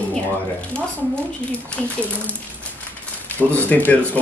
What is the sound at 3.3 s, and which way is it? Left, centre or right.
Speech, left.